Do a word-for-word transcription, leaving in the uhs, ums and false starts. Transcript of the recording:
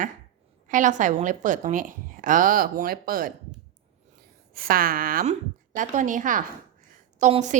ให้เราใส่วงเล็บเปิดตรงนี้ เออ วงเล็บเปิด สาม และตัวนี้ค่ะ ตรง